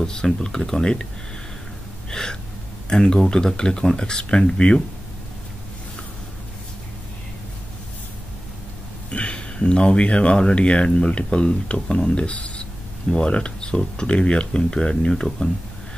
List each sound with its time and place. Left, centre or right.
0.0 s speech: centre
2.0 s gasp: centre
2.9 s speech: left
9.1 s speech: left